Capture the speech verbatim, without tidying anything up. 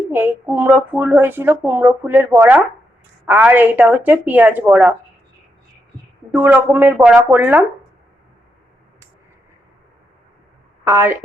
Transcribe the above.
এই কুমড়ো ফুল হয়েছিল, কুমড়ো ফুলের বড়া, আর এইটা হচ্ছে পেঁয়াজ বড়া। দু রকমের বড়া করলাম। আর।